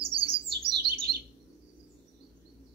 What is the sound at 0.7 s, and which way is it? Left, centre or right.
Bird, right.